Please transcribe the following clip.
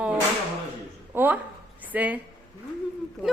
О, все.